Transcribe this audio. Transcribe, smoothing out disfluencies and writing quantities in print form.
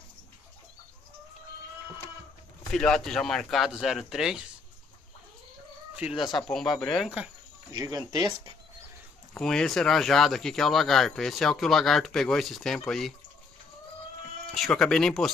Filhote já marcado 03. Filho dessa pomba branca, gigantesca. Com esse rajado aqui que é o lagarto. Esse é o que o lagarto pegou esses tempos aí. Acho que eu acabei nem postando.